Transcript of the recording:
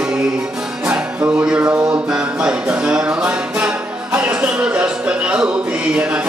Can't fool your old man by dressing like that. I just still just a newbie and I.